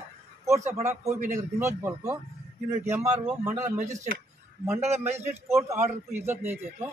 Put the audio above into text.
Court से बड़ा कोई भी नहीं। विनोद बोल को इन्होंने MRO मंडल magistrate court order को इज्जत नहीं देते।